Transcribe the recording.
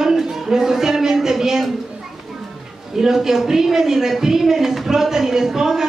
Lo socialmente bien. Y los que oprimen y reprimen, explotan y despojan.